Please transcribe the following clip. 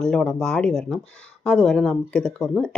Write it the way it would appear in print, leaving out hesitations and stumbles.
നല്ലോണം വാടി വരണം. അതുവരെ നമുക്കിതൊക്കെ ഒന്ന്